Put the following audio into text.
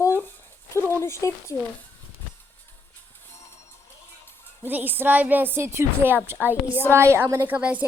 Tur 13'te bitiyor. Bir de İsrail vs Türkiye yapacak. Ay, İsrail Amerika vs.